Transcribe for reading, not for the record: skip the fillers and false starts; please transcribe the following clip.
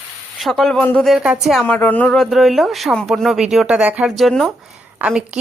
সকল বন্ধুদের কাছে আমার অনুরোধ রইল সম্পূর্ণ ভিডিওটা দেখার জন্য। আমি কি